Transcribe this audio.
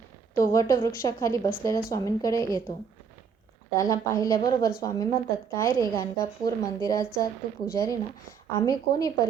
तो वटवृक्षाखाली बसलेल्या स्वामींकडे येतो. त्याला पाहिल्याबरोबर स्वामी म्हणतात, काय रे, गाणगापूर मंदिराचा तू पुजारी ना? आम्ही कोणी?